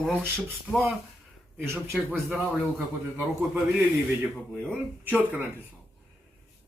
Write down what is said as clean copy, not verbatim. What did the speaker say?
Волшебства, и чтобы человек выздоравливал, как вот это, рукой повели, лебеди поплыли. Он четко написал.